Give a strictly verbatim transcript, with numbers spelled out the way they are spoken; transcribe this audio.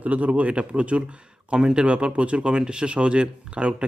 তুলে ধরবো। এটা প্রচুর কমেন্টের ব্যাপার, প্রচুর কমেন্ট এসে সহজে কারোটা।